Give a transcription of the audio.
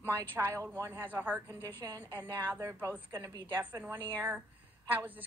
My child, one has a heart condition, and now they're both going to be deaf in one ear. How is this